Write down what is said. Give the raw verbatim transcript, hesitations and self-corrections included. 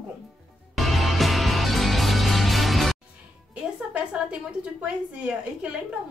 E essa peça ela tem muito de poesia e que lembra